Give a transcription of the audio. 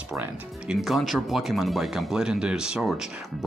Brand. Encounter Pokemon by completing the research.